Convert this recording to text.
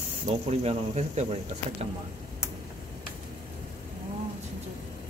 너무 뿌리면 회색돼 버리니까 살짝만. 와, 진짜.